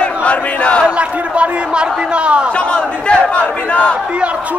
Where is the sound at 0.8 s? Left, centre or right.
Right.